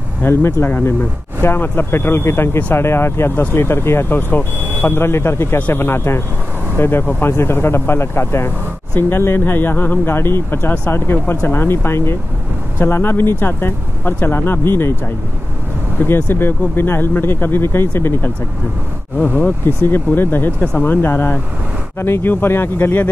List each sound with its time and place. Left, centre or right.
0.2 s speech: left
4.6 s vehicle: right
4.8 s speech: left
16.0 s speech: left